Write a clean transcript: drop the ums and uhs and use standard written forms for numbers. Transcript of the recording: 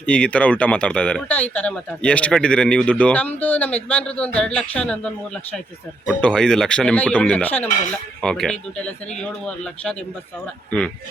ಈಗ ಈ ಥರ ಉಲ್ಟಾ ಮಾತಾಡ್ತಾ ಇದ್ದಾರೆ. ಉಲ್ಟಾ ಈ ತರ ಮಾತಾಡ್ತಾರೆ. ಎಷ್ಟು ಕಟ್ಟಿದ್ದೀರಾ ನೀವು ದುಡ್ಡು? ನಮ್ದು, ನಮ್ಮ ಯಜಮಾನ್ರದ್ದು ಒಂದ್ 2 ಲಕ್ಷ, ನಂದೊಂದು 3 ಲಕ್ಷ ಐತೆ ಸರ್. ಒಟ್ಟು 5 ಲಕ್ಷ ನಿಮ್ಮ ಎಲ್ಲ 7 ಕುಟುಂಬದಿಂದ. ಲಕ್ಷ ನಮ್ದೆಲ್ಲ. ಬಡ್ಡಿ ದುಡ್ಡೆಲ್ಲ ಸರಿ 7,80,000.